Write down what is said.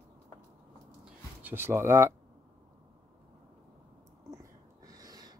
Just like that.